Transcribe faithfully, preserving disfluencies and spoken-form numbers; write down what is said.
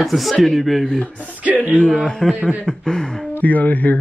It's a skinny baby. Skinny yeah. Long baby. You got a hair.